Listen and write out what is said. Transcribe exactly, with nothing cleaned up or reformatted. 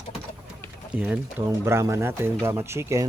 Yan, itong Brahma natin, Brahma chicken.